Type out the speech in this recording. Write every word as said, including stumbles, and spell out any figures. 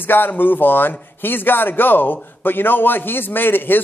got to move on. He's got to go. But you know what? He's made it his